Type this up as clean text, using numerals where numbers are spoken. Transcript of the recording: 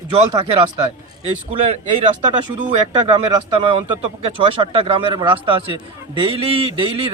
জল থাকে রাস্তায়। এই স্কুলের এই রাস্তাটা শুধু একটা গ্রামের রাস্তা নয়, অন্ততপক্ষে 6-7টা গ্রামের রাস্তা আছে। Daily daily.